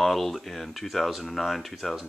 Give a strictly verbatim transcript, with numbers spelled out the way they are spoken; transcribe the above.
Modeled in two thousand nine, two thousand.